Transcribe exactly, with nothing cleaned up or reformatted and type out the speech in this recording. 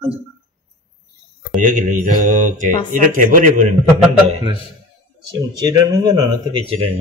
여기를 이렇게 이렇게 버려버리면 되는데 네. 지금 찌르는 거는 어떻게 찌르냐?